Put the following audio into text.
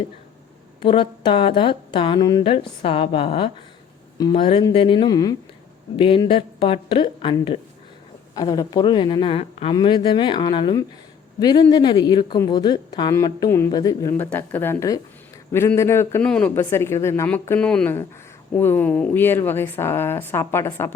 புறத்தாதா தானுண்டல் சாவா மருந்தெனினும் வேண்டற்பாற்று அன்று. அதோட பொருள் என்னென்னா, அமிர்தமே ஆனாலும் விருந்தினர் இருக்கும்போது தான் மட்டும் உண்பது விரும்பத்தக்கது அன்று. விருந்தினருக்குன்னு ஒன்று உபசரிக்கிறது, நமக்குன்னு ஒன்று உயர் வகை சாப்பாடை சாப்பிட்றது.